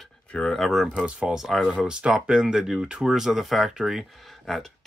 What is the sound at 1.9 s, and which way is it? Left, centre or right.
Speech, centre.